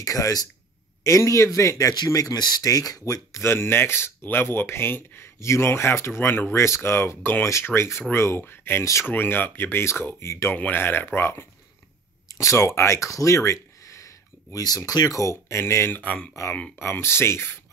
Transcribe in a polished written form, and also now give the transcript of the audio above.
Because in the event that you make a mistake with the next level of paint, you don't have to run the risk of going straight through and screwing up your base coat. You don't want to have that problem. So I clear it with some Clearcoat, and then I'm safe.